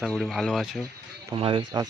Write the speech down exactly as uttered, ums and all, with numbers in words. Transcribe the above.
আশা করি ভালো আছো। তোমাদের।